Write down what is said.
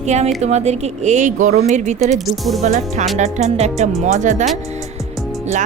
আমি তোমাদেরকে এই গরমের ভিতরে দুপুরবেলা ঠান্ডা ঠান্ডা একটা মজাদার।